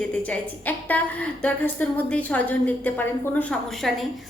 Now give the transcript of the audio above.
যেতে চাইছি। একটা দরখাস্তের মধ্যেই 6 জন লিখতে পারেন, কোনো সমস্যা নেই।